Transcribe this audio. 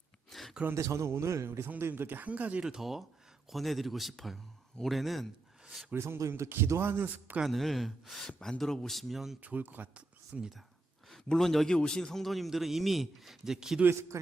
그런데 저는 오늘 우리 성도님들께 한 가지를 더 권해드리고 싶어요. 올해는 우리 성도님들 기도하는 습관을 만들어 보시면 좋을 것 같습니다. 물론 여기 오신 성도님들은 이미 이제 기도의 습관이